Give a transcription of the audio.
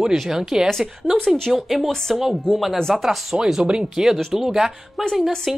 De Rank S não sentiam emoção alguma nas atrações ou brinquedos do lugar, mas ainda assim.